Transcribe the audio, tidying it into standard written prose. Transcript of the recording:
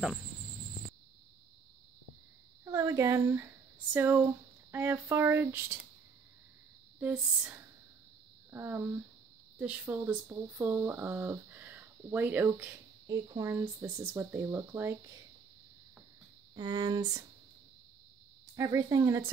Them. Hello again. So I have foraged this dishful, this bowlful of white oak acorns. This is what they look like. And everything in its